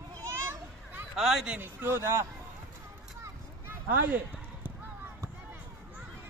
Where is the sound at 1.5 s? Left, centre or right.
Right.